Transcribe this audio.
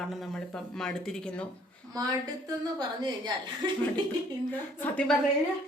കാരണം നമ്മളിപ്പം മടുത്തിരിക്കുന്നു. മടുത്തെന്ന് പറഞ്ഞു കഴിഞ്ഞാൽ സത്യം പറഞ്ഞു കഴിഞ്ഞാൽ.